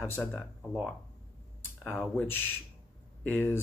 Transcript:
Have said that a lot, which is.